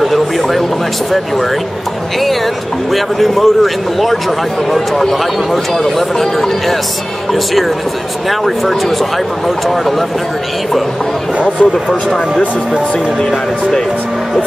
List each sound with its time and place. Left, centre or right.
0.0 s a sound: centre
2.9 s speech: centre
8.3 s speech: centre
11.3 s speech: right